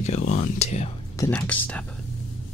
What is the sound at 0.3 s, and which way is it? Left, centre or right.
Speech, left.